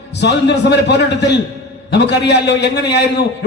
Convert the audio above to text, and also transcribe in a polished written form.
സ്വാതന്ത്ര്യ സമര പോരാട്ടത്തിൽ നമുക്കറിയാലോ എങ്ങനെയായിരുന്നു.